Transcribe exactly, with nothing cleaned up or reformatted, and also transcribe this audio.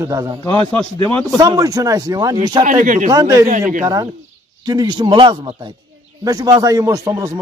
दजान। समझ छुन अस यिवान यह छा तत दुकानदारी यम करान किन यह मुलाजमत तत। मे बاسان यमो सोमरस।